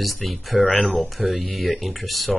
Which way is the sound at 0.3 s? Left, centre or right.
Centre.